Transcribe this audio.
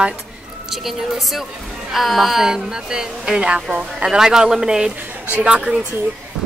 Chicken noodle soup, muffin, and an apple. And then I got a lemonade. She got green tea.